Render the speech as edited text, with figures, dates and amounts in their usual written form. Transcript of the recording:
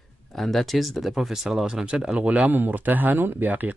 And that is that the Prophet ﷺ said, Al-ghulamu murtahanun bi'aqiqatihi.